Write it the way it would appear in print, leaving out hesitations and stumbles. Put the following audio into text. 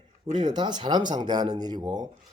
우리는 다 사람 상대하는 일이고.